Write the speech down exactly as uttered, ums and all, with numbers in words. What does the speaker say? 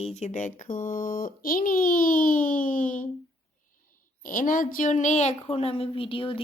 এই যে দেখো ইনি, এনার জন্যে এখন আমি ভিডিও।